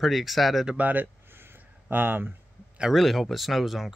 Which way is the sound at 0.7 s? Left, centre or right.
Right.